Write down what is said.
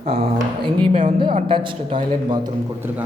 எங்கேயுமே வந்து attach toilet bathroom கொடுத்துருக்காங்க.